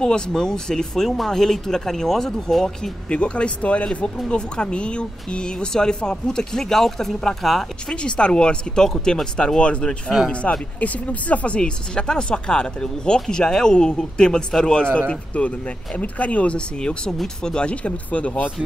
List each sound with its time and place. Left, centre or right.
0.0 s speech: centre
3.1 s speech: left; by 7.6 s centre
7.9 s speech: centre
10.8 s speech: left